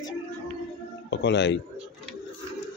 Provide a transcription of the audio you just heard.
Po kolei.